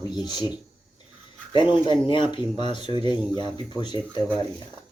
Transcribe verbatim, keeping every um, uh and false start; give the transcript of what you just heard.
Bu yeşil. Ben ondan ne yapayım bana söyleyin ya. Bir poşette var ya.